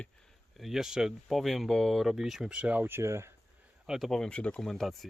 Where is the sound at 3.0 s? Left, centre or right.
Right.